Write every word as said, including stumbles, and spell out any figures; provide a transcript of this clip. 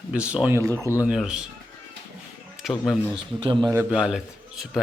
Biz on yıldır kullanıyoruz. Çok memnunuz. Mükemmel bir alet. Süper.